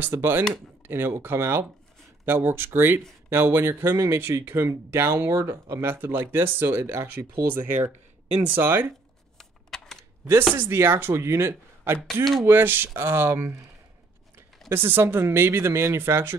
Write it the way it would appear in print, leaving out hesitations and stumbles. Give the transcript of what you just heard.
Press the button and it will come out. That works great. Now when you're combing, make sure you comb downward, a method like this, so it actually pulls the hair inside. This is the actual unit. I do wish, this is something maybe the manufacturer